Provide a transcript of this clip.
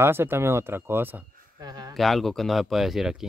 Hace también otra cosa. Ajá. Que es algo que no se puede decir aquí.